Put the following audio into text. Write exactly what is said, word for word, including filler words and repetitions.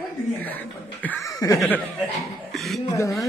ഇതാ.